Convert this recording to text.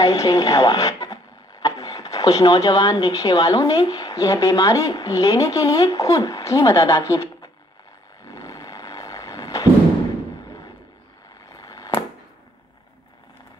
कुछ नौजवान रिक्शे वालों ने यह बीमारी लेने के लिए खुद कीमत अदा की।